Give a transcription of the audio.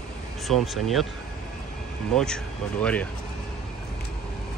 Солнца нет, ночь на дворе.